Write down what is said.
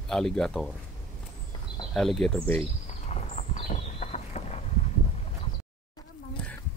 Alligator Bay.